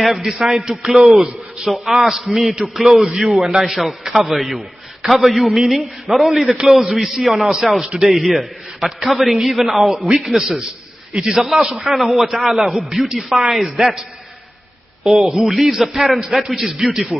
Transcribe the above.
Have decided to clothe, so ask me to clothe you and I shall cover you. Cover you meaning not only the clothes we see on ourselves today here, but covering even our weaknesses. It is Allah subhanahu wa ta'ala who beautifies that, or who leaves apparent that which is beautiful.